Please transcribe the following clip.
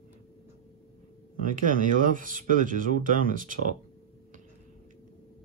And again, he'll have spillages all down his top.